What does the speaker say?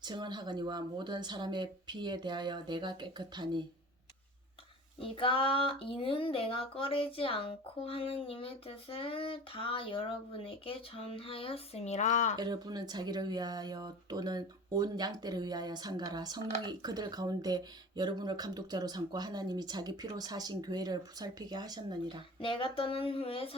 증언하거니와 모든 사람의 피에 대하여 내가 깨끗하니. 이는 내가 꺼리지 않고 하나님의 뜻을 다 여러분에게 전하였음이라. 여러분은 자기를 위하여 또는 온 양떼를 위하여 삼가라. 성령이 그들 가운데 여러분을 감독자로 삼고 하나님이 자기 피로 사신 교회를 보살피게 하셨느니라. 내가 떠난 후에.